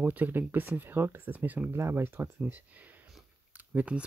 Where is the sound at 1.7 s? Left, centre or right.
Right.